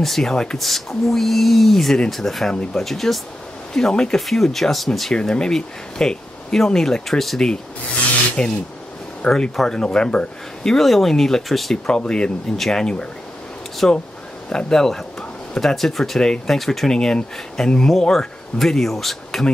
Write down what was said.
To see how I could squeeze it into the family budget. Just, you know, make a few adjustments here and there. Maybe, hey, you don't need electricity in early part of November. You really only need electricity probably in January. So that'll help. But that's it for today. Thanks for tuning in, and more videos coming.